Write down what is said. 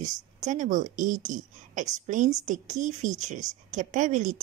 TenableAD explains the key features, capabilities,